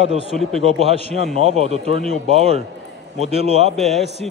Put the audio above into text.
O Sully pegou a borrachinha nova, ó, Dr. Neubauer, modelo ABS